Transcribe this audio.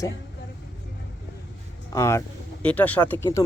আর এটার সাথে কিন্তু।